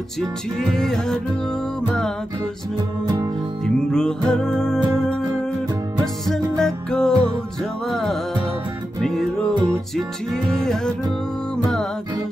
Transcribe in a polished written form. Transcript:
चिठीहरूमा खोज्नु, तिम्रो हर प्रश्नको जवाब मेरो चिठीहरूमा।